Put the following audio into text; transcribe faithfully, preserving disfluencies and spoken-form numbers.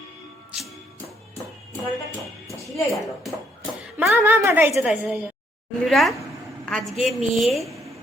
জলটা ঢিলে গেল। মা মা মা, দাইছো দাইছো দাইছো। বন্ধুরা, আজকে মেয়ে।